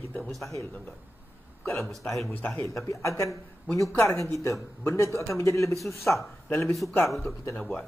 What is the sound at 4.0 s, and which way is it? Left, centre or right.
Speech, left.